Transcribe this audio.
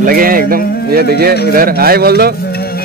लगे हैं एकदम। ये देखिए इधर हाय बोल दो।